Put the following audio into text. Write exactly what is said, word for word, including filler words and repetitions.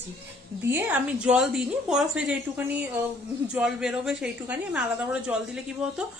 দিয়ে আমি জল দিইনি, বরফে যেইটুখানি জল বেরোবে সেইটুখানি। আমি আলাদা করে জল দিলে কি বলতো।